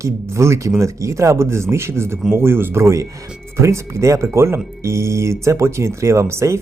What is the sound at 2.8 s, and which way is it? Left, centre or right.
Speech, right.